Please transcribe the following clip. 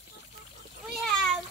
We have.